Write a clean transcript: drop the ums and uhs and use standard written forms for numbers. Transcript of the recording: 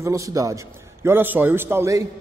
Velocidade. E olha só, eu instalei.